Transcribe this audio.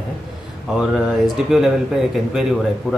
और SDPO level पे एक इंक्वायरी हो रहा है पूरा।